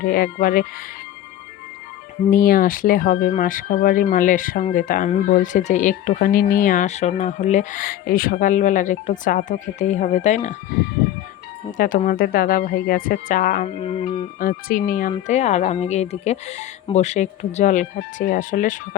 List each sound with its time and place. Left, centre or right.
0.0 s speech: left
2.3 s speech: left
11.8 s speech: left
13.7 s speech: left